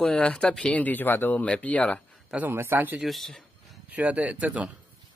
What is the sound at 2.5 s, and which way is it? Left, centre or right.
Speech, right.